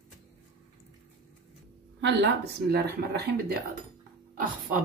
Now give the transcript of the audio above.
هلا بسم الله الرحمن الرحيم بدي اخفقها.